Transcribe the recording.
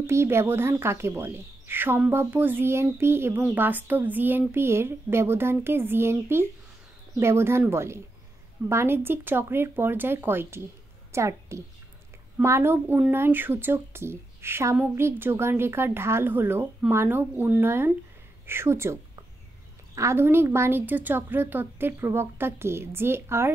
P ব্যবধান কাকে বলে? সম্ভাব্য জিএনপি এবং বাস্তব জিএনপি এর ব্যবধানকে জিএনপি ব্যবধান বলে। বাণিজ্যিক চক্রের পর্যায় কয়টি? চারটি। মানব উন্নয়ন সূচক কি? সামগ্রিক যোগান রেখার ঢাল হল মানব উন্নয়ন সূচক। আধুনিক বাণিজ্য চক্র তত্ত্বের প্রবক্তা কে? জে.আর.